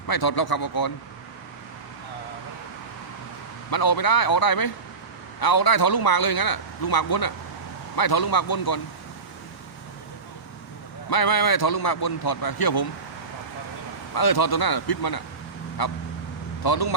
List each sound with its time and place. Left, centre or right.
0.1 s a man's voice: left
3.7 s a man's voice: left
11.1 s a man's voice: left
14.1 s a man's voice: left